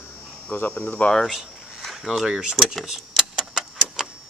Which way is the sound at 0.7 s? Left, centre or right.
Left.